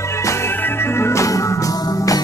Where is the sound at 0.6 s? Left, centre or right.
Left.